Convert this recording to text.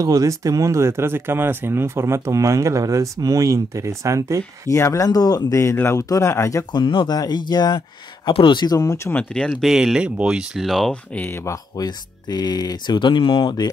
Algo de este mundo detrás de cámaras en un formato manga, la verdad es muy interesante. Y hablando de la autora Ayako Noda, ella ha producido mucho material BL, Boys Love, bajo este seudónimo de